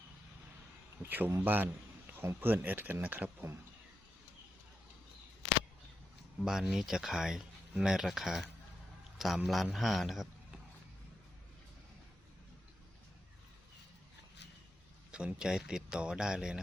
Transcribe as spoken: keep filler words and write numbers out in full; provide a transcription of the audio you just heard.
ชมบ้านของเพื่อนเอสกันนะครับผม บ้านนี้จะขายในราคา สามล้านห้านะครับ สนใจติดต่อได้เลยนะ